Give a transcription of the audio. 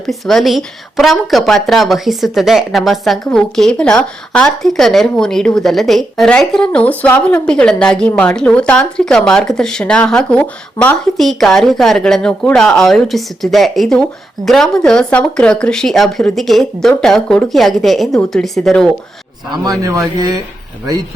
ತಲುಪಿಸುವಲ್ಲಿ ಪ್ರಮುಖ ಪಾತ್ರ ವಹಿಸುತ್ತದೆ. ನಮ್ಮ ಸಂಘವು ಕೇವಲ ಆರ್ಥಿಕ ನೆರವು ನೀಡುವುದಲ್ಲದೆ, ರೈತರನ್ನು ಸ್ವಾವಲಂಬಿಗಳನ್ನಾಗಿ ಮಾಡಲು ತಾಂತ್ರಿಕ ಮಾರ್ಗದರ್ಶನ ಹಾಗೂ ಮಾಹಿತಿ ಕಾರ್ಯಾಗಾರಗಳನ್ನು ಕೂಡ ಆಯೋಜಿಸುತ್ತಿದೆ. ಇದು ಗ್ರಾಮದ ಸಮಗ್ರ ಕೃಷಿ ಅಭಿವೃದ್ಧಿಗೆ ದೊಡ್ಡ ಕೊಡುಗೆಯಾಗಿದೆ ಎಂದು ತಿಳಿಸಿದರು. ಸಾಮಾನ್ಯವಾಗಿ ರೈತ.